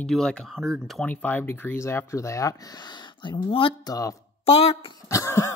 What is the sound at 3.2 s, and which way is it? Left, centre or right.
Speech, left.